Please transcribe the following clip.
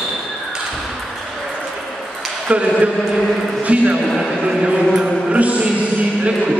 Wtorek, piątek, finał kategorii Open Ruszczyński Regulski.